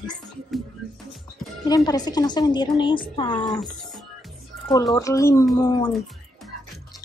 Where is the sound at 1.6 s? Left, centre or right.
Centre.